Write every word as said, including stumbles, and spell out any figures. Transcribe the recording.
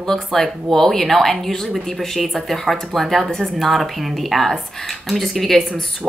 Looks like whoa, you know, and usually with deeper shades, like they're hard to blend out. This is not a pain in the ass. Let me just give you guys some swatches.